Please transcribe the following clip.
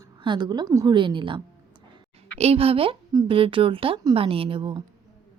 হাতগুলো ঘুরিয়ে নিলাম। এইভাবে ব্রেড রোলটা বানিয়ে নেব।